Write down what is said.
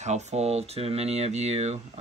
Helpful to many of you.